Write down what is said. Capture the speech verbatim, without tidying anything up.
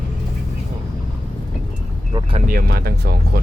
รถคันเดียวมาตั้งสองคน